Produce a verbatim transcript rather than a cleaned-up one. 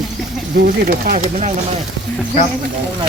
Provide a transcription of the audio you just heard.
ดูสิเดี๋ยวป้าจะมานั่งทำไม ครับ